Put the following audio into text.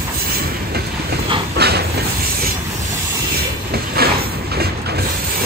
(no speech)